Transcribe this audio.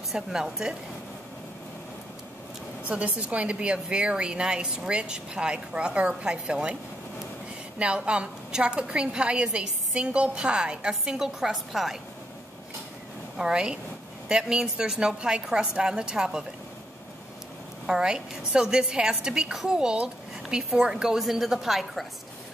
Have melted. So this is going to be a very nice, rich pie crust or pie filling. Now, chocolate cream pie is a single pie, a single crust pie. All right? That means there's no pie crust on the top of it. All right? So this has to be cooled before it goes into the pie crust.